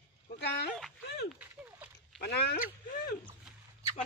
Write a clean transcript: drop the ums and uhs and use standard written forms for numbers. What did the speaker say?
កូកាវ៉ាណា។